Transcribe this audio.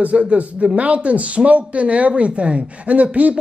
The mountain smoked and everything. And the people